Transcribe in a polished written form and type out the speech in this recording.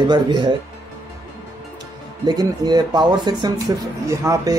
भी है, लेकिन ये पावर सेक्शन सिर्फ यहाँ पे।